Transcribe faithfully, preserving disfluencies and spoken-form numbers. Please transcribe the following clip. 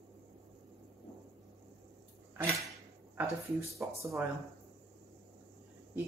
And add a few spots of oil. You